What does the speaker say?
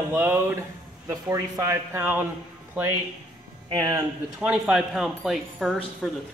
Load the 45-pound plate and the 25-pound plate first for the